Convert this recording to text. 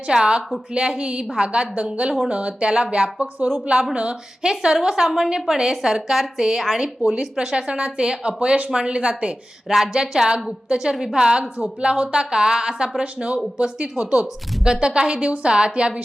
च्या कुठल्याही भागात दंगल होणं, त्याला व्यापक स्वरूप लाभणं हे सर्वसामान्यपणे सरकारचे आणि पोलीस प्रशासनाचे अपयश मानले जाते. राज्याच्या गुप्तचर विभाग झोपला होता का, असा प्रश्न उपस्थित होतोच. गत काही दिवसात या.